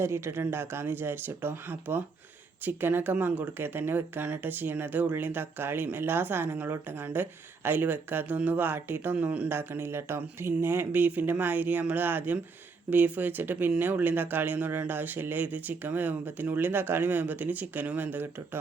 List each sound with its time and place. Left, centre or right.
0.0 s speech: right
9.5 s speech: right